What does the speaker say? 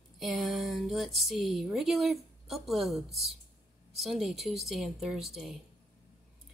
And let's see, regular uploads, Sunday, Tuesday, and Thursday.